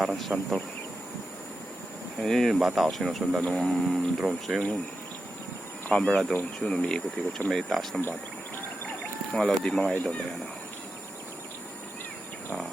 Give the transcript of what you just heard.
Parang santor. Ayun yung bata ko sinusundan ng drones. Ayun yun. Camera drones yun. Umiikot-ikot siya may taas ng bata. Mga lodi, mga idol. Ayan oh. Ah.